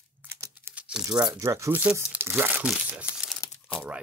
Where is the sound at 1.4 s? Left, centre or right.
Right.